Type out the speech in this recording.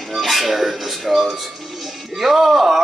And then Sarah just goes, "You're